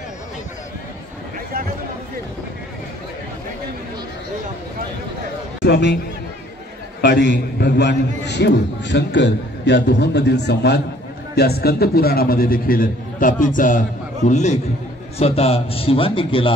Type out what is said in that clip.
स्वामी आणि भगवान शिव शंकर या दोहोंमधील संवाद या स्कंद पुराणामध्ये देखील तापीचा उल्लेख स्वतः शिवांनी केला.